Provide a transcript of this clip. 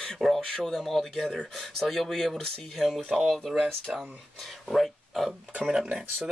where I'll show them all together. So you'll be able to see him with all of the rest right coming up next. So.